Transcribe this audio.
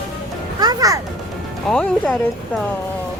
화살. 어유, 잘했어.